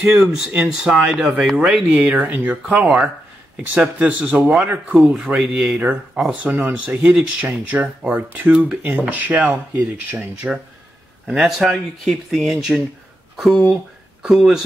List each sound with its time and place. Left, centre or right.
0.1 s speech: centre
11.2 s speech: centre
14.2 s speech: centre